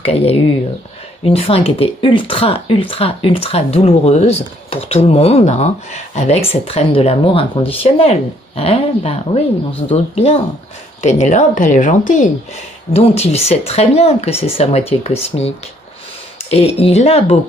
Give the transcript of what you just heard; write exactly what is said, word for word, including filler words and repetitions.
Cas, il y a eu une fin qui était ultra, ultra, ultra douloureuse pour tout le monde, hein, avec cette reine de l'amour inconditionnel. Hein, ben oui, on se doute bien. Pénélope, elle est gentille, dont il sait très bien que c'est sa moitié cosmique. Et il a beaucoup